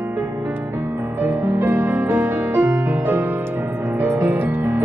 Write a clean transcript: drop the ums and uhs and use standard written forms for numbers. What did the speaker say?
(no speech)